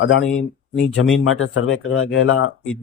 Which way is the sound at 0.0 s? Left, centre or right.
Left.